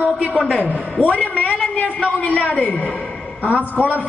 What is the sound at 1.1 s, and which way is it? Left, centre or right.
A man's voice, left.